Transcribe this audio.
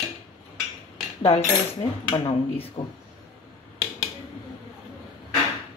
डालकर इसमें बनाऊंगी इसको।